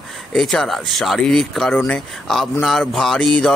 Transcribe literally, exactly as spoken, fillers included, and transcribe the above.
এছাড়া শারীরিক কারণে আপনার ভারী।